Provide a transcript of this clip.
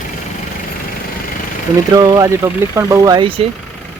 તો મિત્રો, આજે પબ્લિક પણ બહુ આવી છે.